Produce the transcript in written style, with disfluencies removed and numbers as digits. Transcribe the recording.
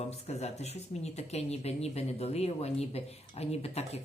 Вам сказати, щось мені таке ніби не долило, а ніби так, як.